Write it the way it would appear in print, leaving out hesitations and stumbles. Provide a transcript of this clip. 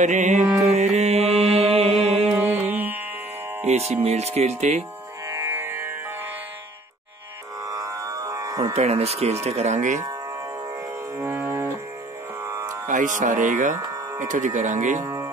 رے کرے۔ ایہہ سی میل سکیل تے۔ ہن بھیناں دے سکیل تے کراں گے۔ آئی سا رہے گا، ایتھوں دی کراں گے۔